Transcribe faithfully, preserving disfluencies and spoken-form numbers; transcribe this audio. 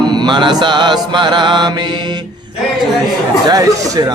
మనసా స్మరామి. జై శ్రీరామ్.